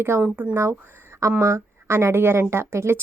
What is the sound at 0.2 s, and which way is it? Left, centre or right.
Speech, centre.